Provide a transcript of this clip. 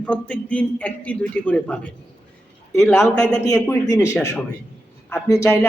প্রত্যেক দিন একটি দুইটি করে পাবেন। এই লাল কায়দাটি 21 দিনে শেষ হবে। আপনি চাইলে।